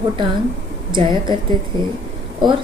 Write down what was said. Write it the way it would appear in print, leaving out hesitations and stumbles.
रोहतांग जाया करते थे और।